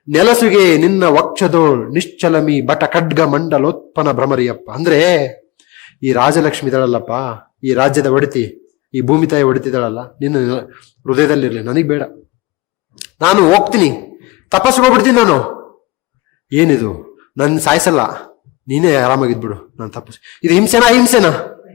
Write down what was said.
ನೆಲಸುಗೆ ನಿನ್ನ ವಕ್ಷದೋಳ್ ನಿಶ್ಚಲಮಿ ಬಟ ಖಡ್ಗ ಮಂಡಲೋತ್ಪನ ಭ್ರಮರಿಯಪ್ಪ. ಅಂದ್ರೆ ಈ ರಾಜಲಕ್ಷ್ಮಿ ಇದ್ದಾಳಲ್ಲಪ್ಪ, ಈ ರಾಜ್ಯದ ಒಡತಿ, ಈ ಭೂಮಿ ತಾಯಿ ಒಡತಿದ್ದಾಳಲ್ಲ, ನಿನ್ನ ಹೃದಯದಲ್ಲಿರ್ಲಿ, ನನಗೆ ಬೇಡ. ನಾನು ಹೋಗ್ತೀನಿ, ತಪಸ್ಸಿಗೆ ಹೋಗ್ಬಿಡ್ತೀನಿ ನಾನು. ಏನಿದು, ನನ್ನ ಸಾಯಿಸಲ್ಲ, ನೀನೇ ಆರಾಮಾಗಿದ್ಬಿಡು, ನಾನು ತಪಸ್ಸು. ಇದು ಹಿಂಸೆನಾ ಹಿಂಸೆನಾ?